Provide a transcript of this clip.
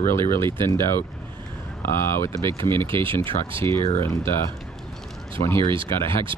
Really, really thinned out with the big communication trucks here, and this one here, he's got a hex